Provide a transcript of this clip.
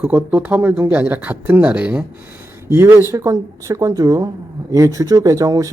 그것도 텀을 둔 게 아니라 같은 날에 이후에 실권주, 주주 배정 후